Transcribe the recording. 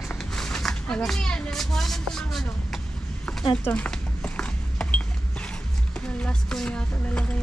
Akin na yan, kuhanan ko ng ano. Eto. Nalas ko yata nalagay.